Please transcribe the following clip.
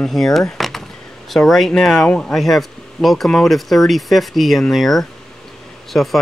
Here. So right now I have locomotive 3050 in there. So if